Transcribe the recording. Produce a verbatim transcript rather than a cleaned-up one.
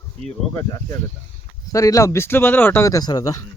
ಈ ರೋಗ ಜಾಸ್ತಿ ಆಗುತ್ತಾ? ಸರ್, ಇಲ್ಲ, ಬಿಸಿಲು ಬಂದರೆ ಹೊರಟೋಗುತ್ತೆ ಸರ್ ಅದು.